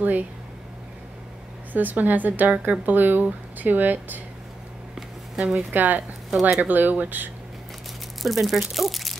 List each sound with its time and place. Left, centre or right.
0.0 s speech: right
1.7 s a woman's voice: right
5.3 s speech: centre
5.6 s a woman's voice: right
8.2 s speech: centre